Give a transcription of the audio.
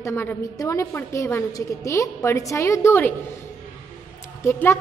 તમારા મિત્રોને પણ કહેવાનું છે કે તે પડછાયો દોરે. કેટલાક.